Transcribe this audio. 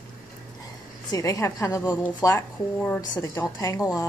See, they have kind of a little flat cord so they don't tangle up.